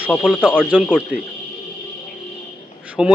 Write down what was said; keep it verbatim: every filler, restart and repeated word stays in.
সফলতা অর্জন করতে সময়।